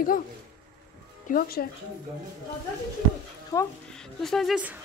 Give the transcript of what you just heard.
دیگه چه؟ خب دوستان عزیز.